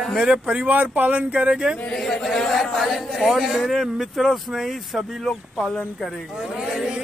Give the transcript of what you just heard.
मेरे परिवार पालन करेंगे और मेरे मित्र स्नेही सभी लोग पालन करेंगे।